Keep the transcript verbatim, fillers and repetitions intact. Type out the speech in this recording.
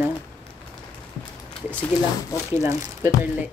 Sige lang, okay lang. Better late.